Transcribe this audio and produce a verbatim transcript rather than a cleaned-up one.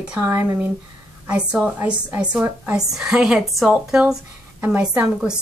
Time. I mean, I saw, I, I saw, I, I had salt pills, and my stomach was